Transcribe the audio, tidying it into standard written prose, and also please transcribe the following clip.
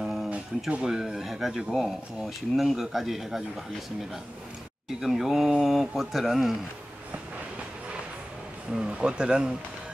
분촉을 해가지고 심는 것까지 해가지고 하겠습니다. 지금 요 꽃들은.